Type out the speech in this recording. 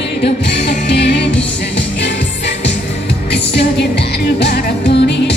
오늘도 반복되는 일상, 그 속에 나를 바라보니.